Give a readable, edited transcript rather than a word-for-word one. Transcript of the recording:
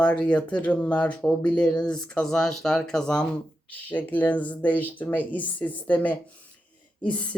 Yatırımlar, hobileriniz, kazançlar, kazanç şekillerinizi değiştirme, iş sistemi, iş.